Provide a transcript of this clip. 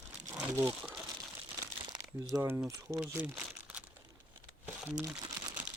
Блок візуально схожий.